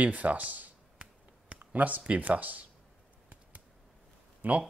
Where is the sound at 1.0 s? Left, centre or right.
Right.